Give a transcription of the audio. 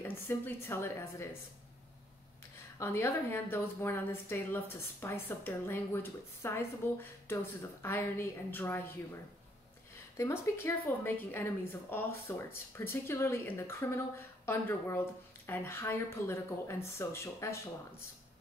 And simply tell it as it is. On the other hand, those born on this day love to spice up their language with sizable doses of irony and dry humor. They must be careful of making enemies of all sorts, particularly in the criminal underworld and higher political and social echelons.